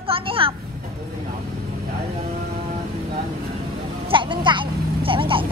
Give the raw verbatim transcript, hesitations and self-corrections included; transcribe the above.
Con đi học. Chạy bên cạnh, chạy bên cạnh.